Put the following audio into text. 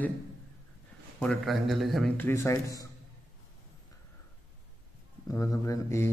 For a triangle is having three sides, plane A,